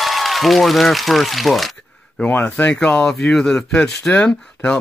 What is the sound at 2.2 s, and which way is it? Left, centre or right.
Speech, left.